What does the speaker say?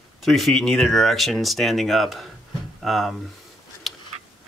3 feet in either direction, standing up.